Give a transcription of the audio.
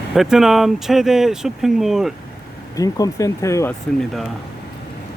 베트남 최대 쇼핑몰 빈콤 센터에 왔습니다.